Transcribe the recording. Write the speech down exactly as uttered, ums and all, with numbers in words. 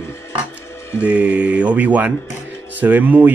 de Obi-Wan. Se ve muy